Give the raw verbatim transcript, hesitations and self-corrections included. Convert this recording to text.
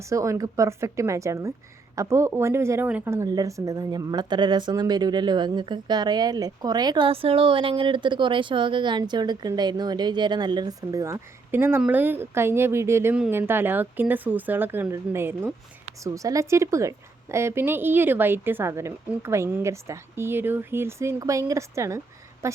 ഓനക്ക് പെർഫെക്റ്റ് മാച്ചാണെന്ന്. അപ്പോൾ ഓന്റെ വിചാരം ഓനെ കാണാൻ നല്ല രസമുണ്ടെന്ന്. നമ്മളത്ര രസമൊന്നും വരില്ലല്ലോ, നിങ്ങൾക്കൊക്കെ അറിയാമല്ലേ. കുറേ ക്ലാസ്സുകൾ ഓൻ അങ്ങനെ എടുത്തിട്ട് കുറേ ഷോ ഒക്കെ കാണിച്ചുകൊണ്ട് നിൽക്കുന്നുണ്ടായിരുന്നു. ഓന്റെ വിചാരം നല്ല രസമുണ്ട് എന്നാ. പിന്നെ നമ്മൾ കഴിഞ്ഞ വീഡിയോയിലും ഇങ്ങനത്തെ അലാക്കിന്റെ ഷൂസുകളൊക്കെ കണ്ടിട്ടുണ്ടായിരുന്നു. ഷൂസല്ല, ചെരുപ്പുകൾ. പിന്നെ ഈ ഒരു വൈറ്റ് സാധനം എനിക്ക് ഭയങ്കര ഇഷ്ടമാണ്. ഈ ഒരു ഹീൽസ് എനിക്ക് ഭയങ്കര ഇഷ്ടമാണ്. പക്ഷേ.